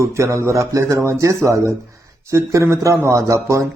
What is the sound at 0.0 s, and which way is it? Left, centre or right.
Speech, right.